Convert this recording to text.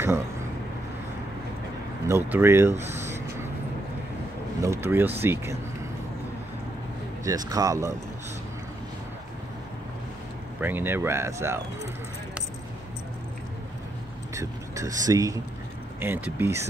Come. No thrills, no thrill seeking. Just car lovers bringing their rides out to see and to be seen.